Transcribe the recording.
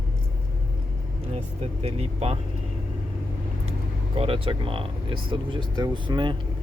Niestety lipa. Koreczek ma, jest 128.